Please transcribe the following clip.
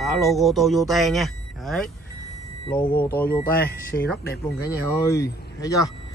Đó, logo Toyota nha. Đấy, logo Toyota, xe rất đẹp luôn cả nhà ơi, thấy chưa?